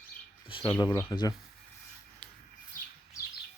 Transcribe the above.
Dışarıda bırakacağım.